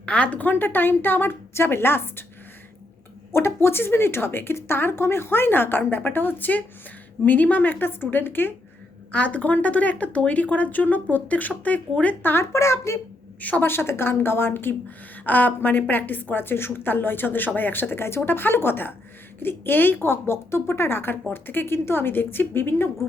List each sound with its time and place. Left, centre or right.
0.0 s a woman's voice: left
3.3 s a woman's voice: left
9.1 s speech: left
12.3 s speech: left
13.4 s speech: left
13.7 s a woman's voice: left